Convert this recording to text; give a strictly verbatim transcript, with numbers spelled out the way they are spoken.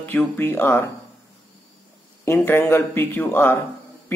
Q P R. In triangle P Q R.